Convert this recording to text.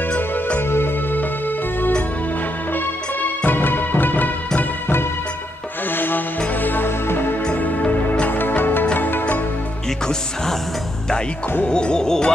戦大功。